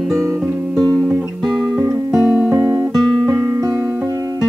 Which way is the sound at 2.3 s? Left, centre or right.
Right.